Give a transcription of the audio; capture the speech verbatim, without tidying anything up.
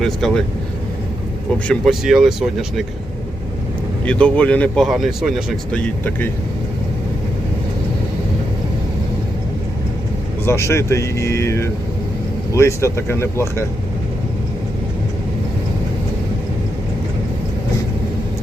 Бризкали. В общем, посіяли соняшник. І доволі непоганий соняшник стоїть такий. Зашитий і листя таке неплохе.